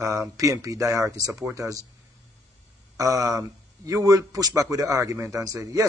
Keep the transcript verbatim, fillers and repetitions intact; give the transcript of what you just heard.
um, P N P diehard supporters, um, you will push back with the argument and say, yes,